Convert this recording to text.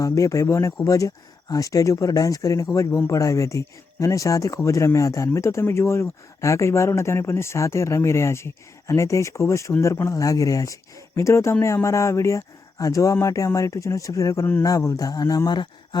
બે ભાઈ બહેને ખૂબ જ સ્ટેજ ઉપર ડાન્સ કરીને ખૂબ જ બૂમ પડાવી હતી અને સાથે ખૂબ જ રમ્યા હતા. મિત્રો, તમે જુઓ, રાકેશ બારોટ અને તેમની પત્ની સાથે રમી રહ્યા છે અને તે ખૂબ જ સુંદર પણ લાગી રહ્યા છે. મિત્રો, તમને અમારા આ વિડીયો જોવા માટે અમારી YouTube channel subscribe કરવાનું ના ભૂલતા અને અમારા આ.